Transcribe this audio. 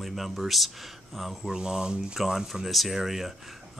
Members who are long gone from this area.